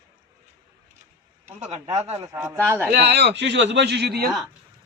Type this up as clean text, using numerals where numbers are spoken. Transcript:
આમ તો ઘંટા હતા એટલે સારું. ચાલે. એટલે આયો, શું શું હસબન્ડ, શું શું થયું? હા.